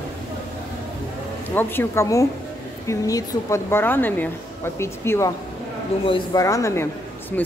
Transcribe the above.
В общем, кому пивницу под баранами, попить пиво, думаю, с баранами, в смысле.